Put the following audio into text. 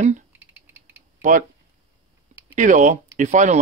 But either or, if I don't